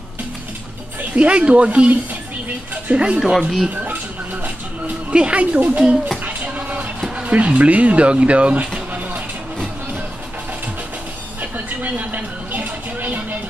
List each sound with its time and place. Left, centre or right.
1.1 s speech: right
3.3 s speech: centre
5.1 s speech: right
6.2 s a sound: right
7.0 s music: centre
7.3 s speech: right
11.5 s a sound: right